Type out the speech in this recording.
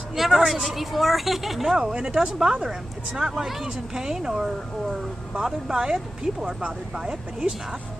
Never heard of it before. No, and it doesn't bother him. It's not like he's in pain or bothered by it. People are bothered by it, but he's not.